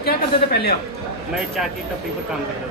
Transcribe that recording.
क्या करते थे पहले आप? मैं चाय की टपरी पर काम करता।